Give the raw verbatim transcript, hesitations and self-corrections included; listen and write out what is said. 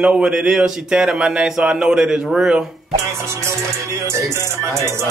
Know what it is. She tatted my name, so I know that it's real. So she know what it is. She tatted my name, so